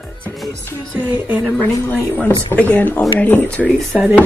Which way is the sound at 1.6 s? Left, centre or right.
Left.